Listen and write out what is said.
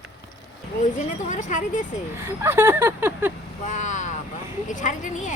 ওই জন্য তোমার শাড়ি দিয়েছে। বাবা, এই শাড়িটা নিয়ে।